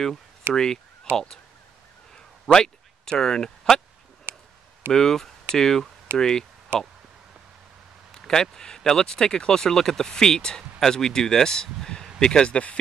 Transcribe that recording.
3, halt. Right turn, hut. Move, 2, 3, halt. Okay, now let's take a closer look at the feet as we do this, because the